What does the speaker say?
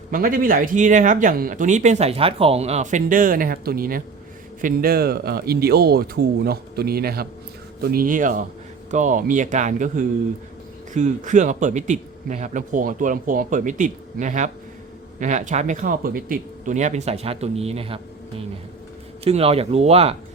มันก็จะมีหลายวิธีนะครับ อย่างตัวนี้เป็นสายชาร์จของFender นะครับ ตัวนี้นะ Fender Indio 2 เนาะตัวนี้นะครับ ตัวนี้ ก็มีอาการก็คือเครื่องเปิดไม่ติดนะครับลำโพงตัวลำโพงเปิดไม่ติดนะครับ นะฮะชาร์จไม่เข้าเปิดไม่ติด ตัวนี้เป็นสายชาร์จตัวนี้นะครับนี่นะครับซึ่งเราอยากรู้ว่า